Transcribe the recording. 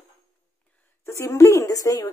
So simply in this way you